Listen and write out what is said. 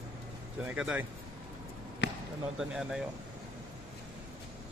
Sanay ka, day. Ano ta ni anay, oh.